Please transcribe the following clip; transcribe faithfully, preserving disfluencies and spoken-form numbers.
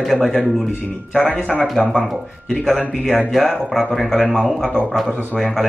Baca-baca dulu di sini. Caranya sangat gampang kok. Jadi kalian pilih aja operator yang kalian mau atau operator sesuai yang kalian.